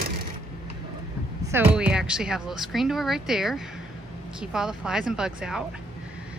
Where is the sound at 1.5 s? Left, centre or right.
Centre.